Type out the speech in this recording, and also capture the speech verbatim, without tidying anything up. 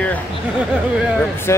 Here.